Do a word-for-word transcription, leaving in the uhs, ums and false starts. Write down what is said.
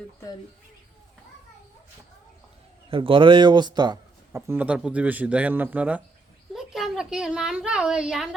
আর ঘরের এই অবস্থা, আপনারা তার প্রতিবেশী, দেখেন না আপনারা? দেখি আমরা কি আমরা ওই আমরা।